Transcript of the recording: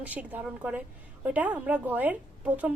আংশিক ধারণ করে। ওইটা আমরা ঘয়ের প্রথম।